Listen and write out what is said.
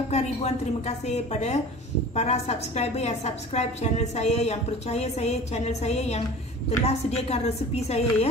Ucapkan ribuan terima kasih pada para subscriber yang subscribe channel saya, yang percaya saya, channel saya, yang telah sediakan resepi saya ya.